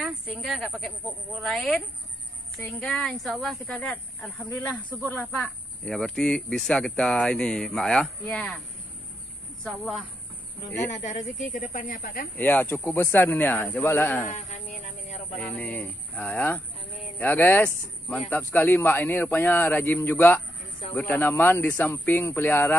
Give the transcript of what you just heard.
Sehingga nggak pakai pupuk-pupuk lain. Sehingga insya Allah kita lihat, alhamdulillah suburlah Pak. Ya, berarti bisa kita ini, Mak ya. Ya, insya Allah. Mudah-mudahan ada rezeki ke depannya Pak kan. Ya, cukup besar ini ya. Cobalah. Amin, amin ya rabbal alamin. Ini, nah, ya. Amin. Ya guys, mantap sekali Mbak ini rupanya rajin juga bertanaman di samping pelihara.